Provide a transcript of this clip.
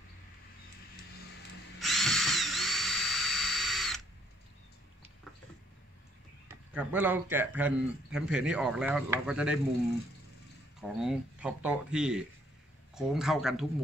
ครับเมื่อเราแกะแผ่น template นี้ออกแล้วเราก็จะได้มุม ของ top โต๊ะที่ โค้งเท่ากันทุกมุม